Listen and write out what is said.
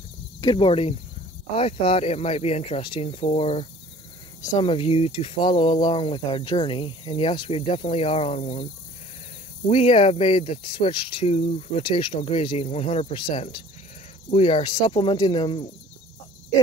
Good morning. I thought it might be interesting for some of you to follow along with our journey, and yes, we definitely are on one. We have made the switch to rotational grazing 100%. We are supplementing them.